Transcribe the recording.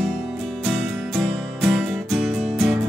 (no speech)